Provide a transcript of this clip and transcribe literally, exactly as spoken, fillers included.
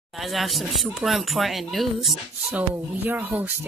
Guys, I have some super important news. So we are hosting.